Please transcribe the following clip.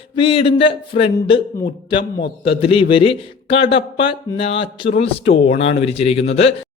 വീടിന്റെ ഫ്രണ്ട് മുറ്റം മൊത്തത്തിൽ ഇവർ കടപ്പ നാച്ചുറൽ സ്റ്റോണാണ് വിരിച്ചിരിക്കുന്നത്.